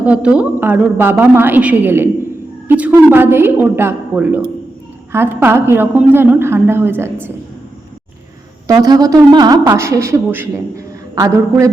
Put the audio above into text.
তথাগত আর ওর বাবা মা এসে গেলেন। কিছুক্ষণ বাদেই ওর ডাক পড়ল। হাত পা কীরকম যেন ঠান্ডা হয়ে যাচ্ছে। তথাগতর মা পাশে এসে বসলেন, আদর করে।